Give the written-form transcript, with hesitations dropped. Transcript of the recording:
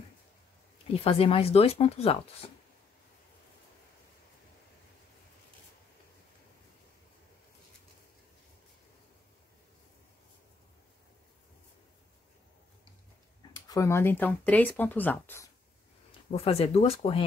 E fazer mais 2 pontos altos. Formando, então, 3 pontos altos. Vou fazer duas correntes.